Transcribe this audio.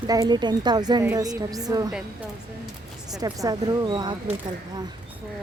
Daily 10,000 steps. 10,000. Steps ಆದರೂ ಹಾಕ್ಬೇಕಲ್ವಾ? So.